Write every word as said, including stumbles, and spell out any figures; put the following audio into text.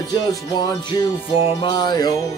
Just want you for my own.